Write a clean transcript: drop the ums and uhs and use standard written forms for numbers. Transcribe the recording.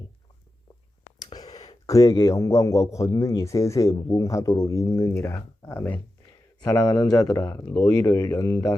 그에게 영광과 권능이 세세에 무궁하도록 있느니라. 아멘. 사랑하는 자들아, 너희를 연단.